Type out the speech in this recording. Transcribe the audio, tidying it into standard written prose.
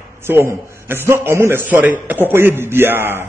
So wɔn ho nso na ɔmo na ɛsɔre ɛkɔkɔ yɛ biribiara.